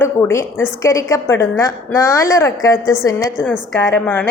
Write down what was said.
കൂടി നിസ്കരിക്കപ്പെടുന്ന 4 റക്അത്ത് സുന്നത്ത് നിസ്കാരമാണ്.